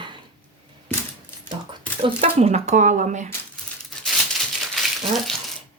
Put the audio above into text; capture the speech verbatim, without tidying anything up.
Так, ось так можна калами. Так.